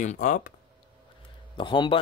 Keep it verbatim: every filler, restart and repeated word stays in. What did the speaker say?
Up, the home button.